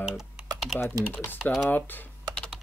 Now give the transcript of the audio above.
Button Start.